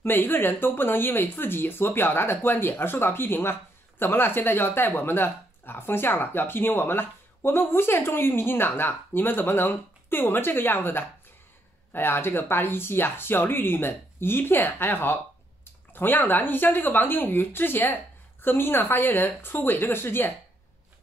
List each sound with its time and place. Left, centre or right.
0.0 s speech: left